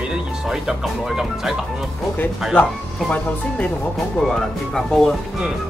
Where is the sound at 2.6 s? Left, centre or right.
Left.